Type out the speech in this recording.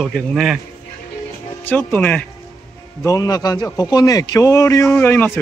うけどね。ちょっとね、どんな感じ。ここね、恐竜がいますよ。